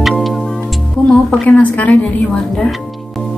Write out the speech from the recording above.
Aku mau pakai maskara dari Wardah.